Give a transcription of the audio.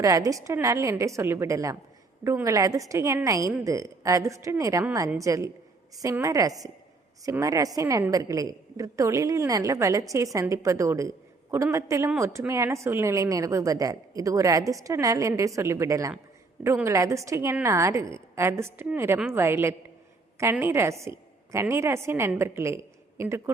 ஒரு அதிர்ஷ்ட நாள் என்றே சொல்லிவிடலாம். இன்று உங்கள் அதிர்ஷ்ட எண் 5, அதிர்ஷ்ட நிறம் மஞ்சள். சிம்மராசி. சிம்மராசி நண்பர்களே, இன்று தொழிலில் நல்ல வளர்ச்சியை சந்திப்பதோடு குடும்பத்திலும் ஒற்றுமையான சூழ்நிலை நிலவுவதால் இது ஒரு அதிர்ஷ்ட நாள் என்றே சொல்லிவிடலாம். இன்று உங்கள் அதிர்ஷ்ட எண் 6, அதிர்ஷ்ட நிறம் வயலட். கன்னிராசி. கன்னிராசி நண்பர்களே, இன்று